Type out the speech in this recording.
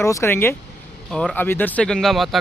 Cross करेंगे और अब इधर से गंगा माता।